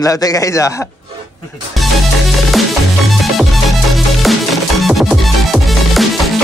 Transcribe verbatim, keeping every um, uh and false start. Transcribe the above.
लावते काय जा.